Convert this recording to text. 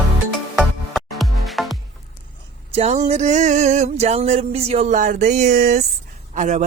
Canlarım, canlarım, biz yollardayız. Araba.